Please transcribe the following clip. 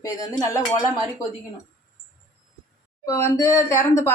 இப்போ இது வந்து நல்லா ஒலை மாதிரி கொதிக்கணும். இப்போ வந்து திறந்து.